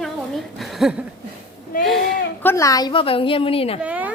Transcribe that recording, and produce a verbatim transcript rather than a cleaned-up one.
แม่ คนหลายบ่ไปโรงเรียนมื้อนี้น่ะ แม่